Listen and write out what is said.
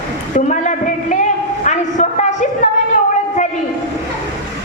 तुम्हाला भेटले आणि स्वतःशीच नव्याने ओळख झाली.